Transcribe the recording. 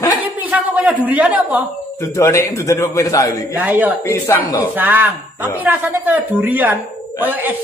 Iki pisang kok kaya durian apa? Dudone pemirsa iki. Lah iya, pisang to. Pisang. Tapi rasanya kaya durian, kaya es.